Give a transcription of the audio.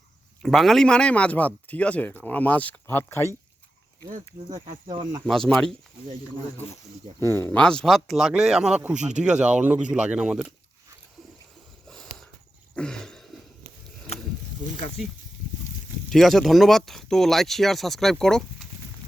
বাঙালি মানে মাছ ভাত, ঠিক আছে? আমরা মাছ ভাত খাই, মাছ মারি। মাছ ভাত লাগলে আমরা খুশি, ঠিক আছে? আর অন্য কিছু লাগে না আমাদের। ঠিক আছে, ধন্যবাদ। তো like, share, subscribe করো।